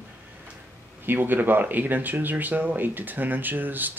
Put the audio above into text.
He will get about 8 inches or so, 8 to 10 inches.